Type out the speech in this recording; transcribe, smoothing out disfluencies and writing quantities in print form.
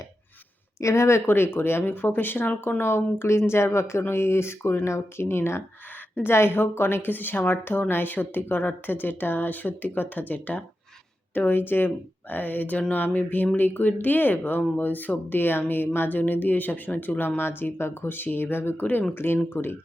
এভাবে করেই করি। আমি প্রফেশনাল কোনো ক্লিনজার বা কোনো ইউজ করি না, কিনি না। যাই হোক, অনেক কিছু সামর্থ্যও নাই সত্যিকার অর্থে যেটা সত্যি কথা যেটা। তো ওই যে এই জন্য আমি ভিম লিকুইড দিয়ে, সোপ দিয়ে, আমি মাজনি দিয়ে সবসময় চুলা মাজি বা ঘষি, এভাবে করে আমি ক্লিন করি।